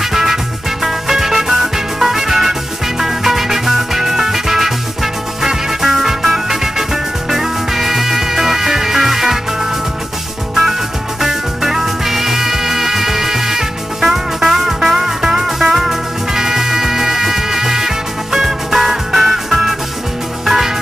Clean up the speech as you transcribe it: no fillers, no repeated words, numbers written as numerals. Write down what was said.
(no speech)